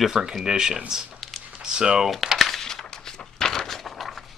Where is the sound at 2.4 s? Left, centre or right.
Centre.